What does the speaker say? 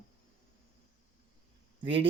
VD.